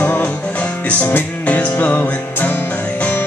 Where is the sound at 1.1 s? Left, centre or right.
Left.